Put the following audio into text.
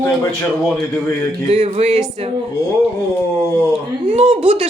Тебе червоний, диви який. Дивися. Ого! Ну, будеш.